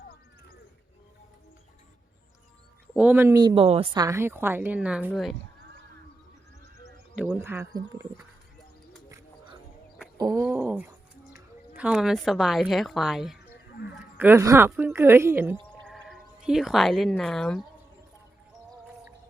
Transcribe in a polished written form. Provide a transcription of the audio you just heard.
โอ้ มันมีบ่อสระให้ควายเล่นน้ำด้วย เดี๋ยววุ้นพาขึ้นไปดู โอ้ ทำไมมันสบายแท้ควาย เกิดมาเพิ่งเคยเห็น ที่ควายเล่นน้ำ